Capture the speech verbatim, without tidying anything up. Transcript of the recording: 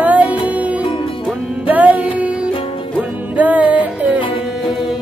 One day, one day.